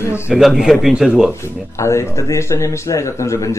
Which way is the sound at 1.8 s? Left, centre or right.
Left.